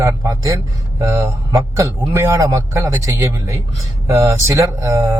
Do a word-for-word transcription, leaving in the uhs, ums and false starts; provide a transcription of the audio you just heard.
நான் பார்த்தேன். அஹ், மக்கள், உண்மையான மக்கள் அதை செய்யவில்லை. அஹ், சிலர் அஹ்,